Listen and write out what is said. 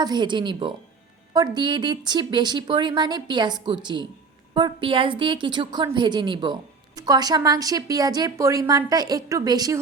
ভেজে নিব। এরপর দিয়ে দিচ্ছি বেশি পরিমাণে পেঁয়াজ কুচি। এরপর পেঁয়াজ দিয়ে কিছুক্ষণ ভেজে নিব। কষা মাংসে পেঁয়াজের পরিমাণটা একটু বেশি।